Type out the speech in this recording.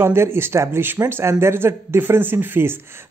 On their establishments, and there is a difference in fees.